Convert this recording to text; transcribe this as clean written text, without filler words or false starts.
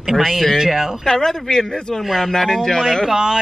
Am I in jail? I'd rather be in this one where I'm not in jail. Oh my God.